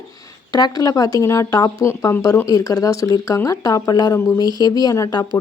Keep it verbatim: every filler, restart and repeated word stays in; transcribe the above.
டிராக்டரில் பார்த்தீங்கன்னா டாப்பும் பம்பரும் இருக்கிறதா சொல்லியிருக்காங்க. டாப்பெல்லாம் ரொம்பவுமே ஹெவியான டாப்.